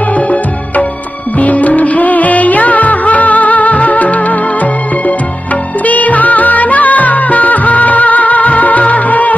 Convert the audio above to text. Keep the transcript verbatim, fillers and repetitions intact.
दिल है यहाँ, दीवाना कहाँ है।